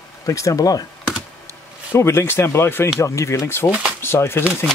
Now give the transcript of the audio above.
Links down below. There will be links down below for anything I can give you links for. So if there's anything